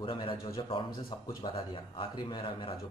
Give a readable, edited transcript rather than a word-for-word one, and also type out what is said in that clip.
पूरा मेरा जो जो प्रॉब्लम है सब कुछ बता दिया। आखिरी मेरा जो।